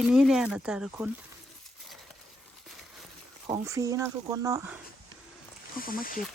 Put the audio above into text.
นี้แน่นะจ้ะทุกคน ของฟรีเนาะทุกคนเนาะ เขาก็มาเก็บ